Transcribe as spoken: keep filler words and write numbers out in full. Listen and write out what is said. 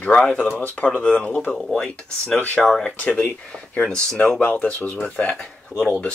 Dry for the most part, other than a little bit of light snow shower activity here in the snow belt. This was with that little